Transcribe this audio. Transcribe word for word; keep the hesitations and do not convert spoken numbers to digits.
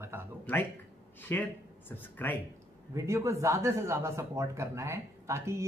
बता दो। Like, share, subscribe. Video को ज्यादा से ज्यादा सपोर्ट करना है ताकि।